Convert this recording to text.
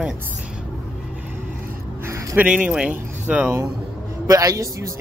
But anyway, so, but I just use